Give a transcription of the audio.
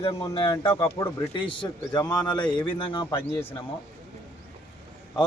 విధంగా ఉన్నాయంటే ఒకప్పుడు బ్రిటిష్ జమానాలో ఏ విధంగా పనిచేసినామో.